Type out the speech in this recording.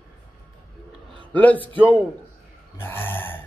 Let's go. Macaan.